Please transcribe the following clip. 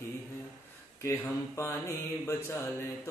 है कि हम पानी बचा लें।